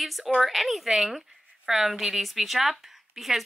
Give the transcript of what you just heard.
Or anything from DD's Speed Shop, because